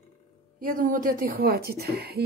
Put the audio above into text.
Я думаю, вот это и хватит.